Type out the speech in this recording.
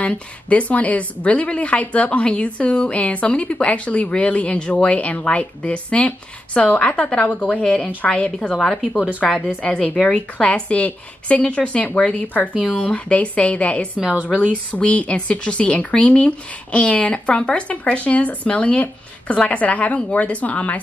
This one is really, really hyped up on YouTube, and so many people actually really enjoy and like this scent. So I thought that I would go ahead and try it because a lot of people describe this as a very classic signature scent worthy perfume. They say that it smells really sweet and citrusy and creamy. And from first impressions smelling it, because like I said, I haven't wore this one on my